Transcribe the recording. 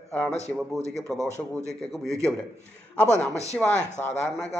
ആണ് ശിവപൂജയ്ക്ക് പ്രദോഷ പൂജയ്ക്കൊക്കെ ഉപയോഗിക്കുക അവർ. അപ്പോൾ നമശിവായ സാധാരണ.